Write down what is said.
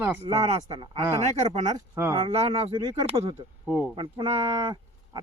लहान असताना. आता नाही करपणार, लहान असूनही करपत होतं. पण पुन्हा.